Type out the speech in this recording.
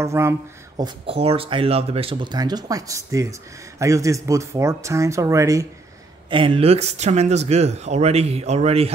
Rum. Of course, I love the vegetable tan. Just watch this. I used this boot 4 times already and looks tremendous good. Already.